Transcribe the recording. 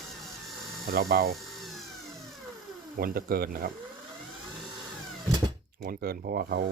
ถ้าเราเบา โวลต์จะเกินนะครับ โวลต์เกินเพราะว่าเขา